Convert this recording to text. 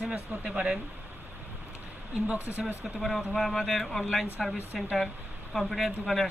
SMS করতে পারেন, inbox SMS করতে পারেন, অথবা আমাদের online service centre কম্পিউটারের দোকানে।